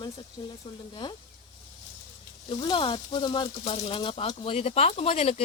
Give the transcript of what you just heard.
Comment செக்ஷனில் சொல்லுங்கள். எவ்வளோ அற்புதமாக இருக்குது பாருங்களாங்க. பார்க்கும்போது, இதை பார்க்கும்போது எனக்கு.